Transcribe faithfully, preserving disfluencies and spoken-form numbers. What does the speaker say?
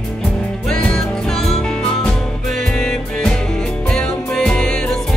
Well, come on, baby, help me to